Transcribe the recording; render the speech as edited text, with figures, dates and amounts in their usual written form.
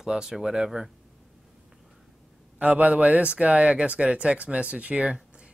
Plus or whatever. By the way, this guy, I guess, got a text message here.